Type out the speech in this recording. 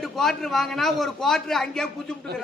Quarter வாங்கினா ஒரு quarter அங்கேயே குடிச்சுட்டு.